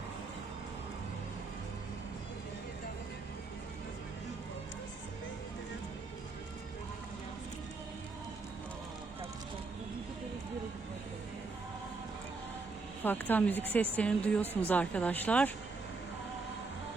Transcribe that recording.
Ufaktan müzik seslerini duyuyorsunuz arkadaşlar.